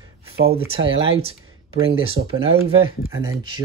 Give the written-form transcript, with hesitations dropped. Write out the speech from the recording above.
Fold the tail out, bring this up and over, and then